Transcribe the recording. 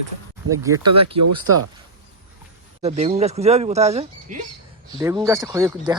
গেটটা দেখ কি অবস্থা। বেগুন গাছ খুঁজে পাবি কোথায় আছে? বেগুন গাছটা খুঁজে দেখা।